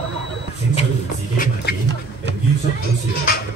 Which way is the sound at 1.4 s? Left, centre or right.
Left.